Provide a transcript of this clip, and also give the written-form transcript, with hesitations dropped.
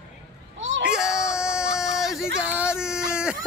Yeah, she got it!